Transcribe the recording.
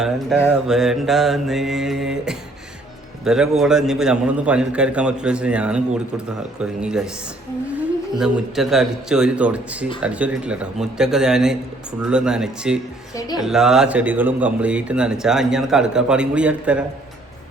വേണ്ട വേണ്ടാന്നേ. ഇവരെ കൂടെ ഇനിയിപ്പോൾ നമ്മളൊന്നും പണിയെടുക്കാതിരിക്കാൻ പറ്റില്ല വെച്ചാൽ ഞാനും കൂടി കൊടുത്ത കുരങ്ങി ഗൈസ്. എന്താ മുറ്റൊക്കെ അടിച്ചോരി തുടച്ച്, അടിച്ചോരിട്ടില്ല കേട്ടോ, മുറ്റൊക്കെ ഞാൻ ഫുള്ള് നനച്ച് എല്ലാ ചെടികളും കംപ്ലീറ്റ് നനച്ച്. ആ ഇനി എനക്ക് അടുക്കള പണിയും കൂടി ഞാൻ എടുത്തരാം.